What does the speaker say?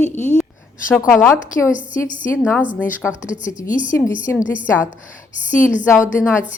І шоколадки ось ці всі на знижках 38,80. Сіль за 11.